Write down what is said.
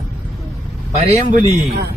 പരയമ്പുലി.